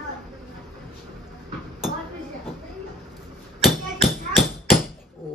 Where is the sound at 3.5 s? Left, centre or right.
Centre.